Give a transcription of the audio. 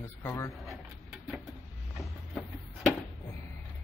This cover.